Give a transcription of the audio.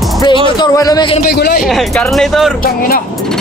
Pre, ino tor, wala may kinapay gulay. Karne, tor. Tangina.